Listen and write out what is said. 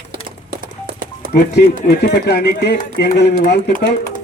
வெற்றி பெற்ற அணிக்கு எங்களது வாழ்த்துக்கள்.